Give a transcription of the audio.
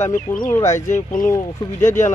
আমি কোনো ৰাইজে কোনো অসুবিধা দিয়া নাই।